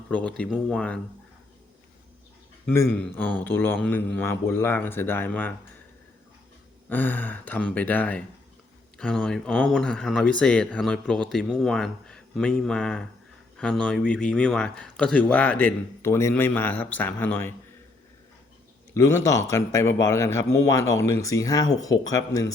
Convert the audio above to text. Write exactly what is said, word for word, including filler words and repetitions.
ปกติเมื่อวาน หนึ่งอ๋อตัวรองหนึ่งมาบนล่างเสียดายมาก อ่าทำไปได้ ฮานอยอ๋อบนฮานอยพิเศษฮานอยปกติเมื่อวานไม่มา ฮานอย วี พี ไม่มา ก็ถือว่าเด่นตัวเน้นไม่มาครับสามฮานอย ลุ้นกันต่อกันไปเบาๆแล้วกันครับ เมื่อวานออกหนึ่ง สี่ ห้า หก หกครับหนึ่ง